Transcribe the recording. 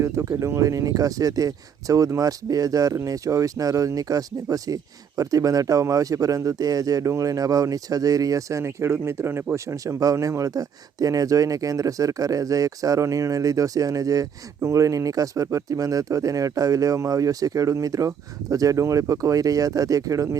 હતું કે ડુંગળીની નિકાસ છે તે 14 માર્ચ 2024ના રોજ નિકાસને પછી પ્રતિબંધ હટાવવામાં આવશે, પરંતુ તે જે ડુંગળીના ભાવ નીચા જઈ રહ્યા છે અને ખેડૂત મિત્રોને પોષણક્ષમ ભાવ ન મળતા તેને જોઈને કેન્દ્ર સરકારે જે એક સારો નિર્ણય લીધો છે અને જે ડુંગળીની નિકાસ પર પ્રતિબંધ હતો તેને હટાવી લેવામાં આવ્યો છે. ખેડૂત મિત્રો, તો જે ડુંગળી પકવાઈ રહ્યા હતા તે ખેડૂત.